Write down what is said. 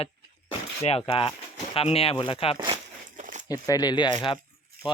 แล้วกะค่ำแน่พุ้นละครับ เฮ็ดไปเรื่อยๆ ครับ